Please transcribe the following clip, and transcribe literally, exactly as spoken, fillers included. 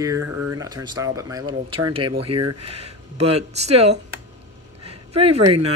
Or not turnstile, but my little turntable here. But still, very, very nice.